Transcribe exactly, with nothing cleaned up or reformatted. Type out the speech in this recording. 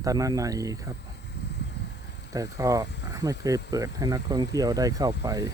ตนในครับ แต่ก็ไม่เคยเปิดให้นักท่องเที่ยวได้เข้าไป